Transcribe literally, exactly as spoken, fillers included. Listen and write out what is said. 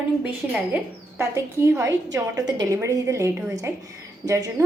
অনেক বেশি লাগে। তাতে কী হয়, জোম্যাটোতে ডেলিভারি দিতে লেট হয়ে যায়, যার জন্য।